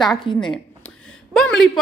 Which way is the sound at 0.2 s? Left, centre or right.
Left.